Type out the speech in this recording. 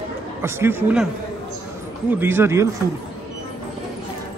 असली फूल है। Oh, these are real fool.